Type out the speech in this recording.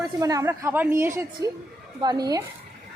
মানে আমরা খাবার নিয়ে এসেছি বানিয়ে।